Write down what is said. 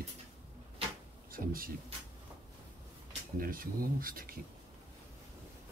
30 내리시고 stacking.